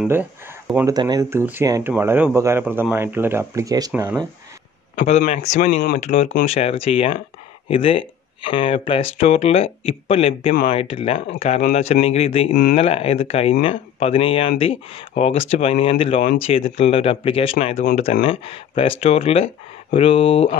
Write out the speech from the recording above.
അതുകൊണ്ട് തന്നെ ഇത് തീർച്ചയായിട്ടും വളരെ ഉപകാരപ്രദമായിട്ടുള്ളൊരു ആപ്ലിക്കേഷനാണ്. അപ്പോൾ അത് മാക്സിമം നിങ്ങൾ മറ്റുള്ളവർക്കും ഷെയർ ചെയ്യുക. ഇത് പ്ലേ സ്റ്റോറിൽ ഇപ്പോൾ ലഭ്യമായിട്ടില്ല. കാരണം എന്താ വെച്ചിട്ടുണ്ടെങ്കിൽ ഇത് ഇന്നലെ, ഇത് കഴിഞ്ഞ 17-ാം തീയതി, ഓഗസ്റ്റ് 17-ാം തീയതി ലോഞ്ച് ചെയ്തിട്ടുള്ള ഒരു ആപ്ലിക്കേഷൻ ആയതുകൊണ്ട് തന്നെ പ്ലേ സ്റ്റോറിൽ ഒരു